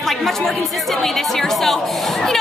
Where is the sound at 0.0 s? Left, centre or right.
Centre.